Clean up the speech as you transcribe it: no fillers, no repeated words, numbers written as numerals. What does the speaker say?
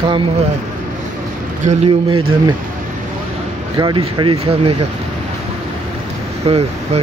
काम हो रहा है गलियों में, इधर में गाड़ी खड़ी करने का।